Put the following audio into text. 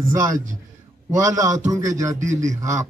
Zaji wala hatungejadili hapa.